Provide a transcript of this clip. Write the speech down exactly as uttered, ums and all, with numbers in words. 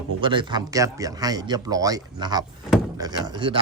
ผมก็ได้ทำแก้มเปียกให้เรียบร้อยนะครับแล้วก็คือ